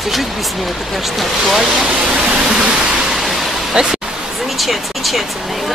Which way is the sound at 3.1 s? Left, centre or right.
Centre.